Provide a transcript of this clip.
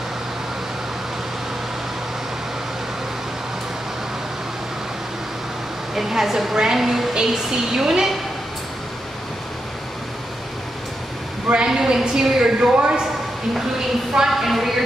It has a brand new AC unit, brand new interior doors, including front and rear.